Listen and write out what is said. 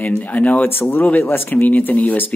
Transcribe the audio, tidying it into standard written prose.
And I know it's a little bit less convenient than a USB.